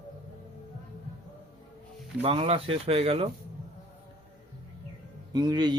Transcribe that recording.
বাংলা শেষ হয়ে গেল, ইংরেজি।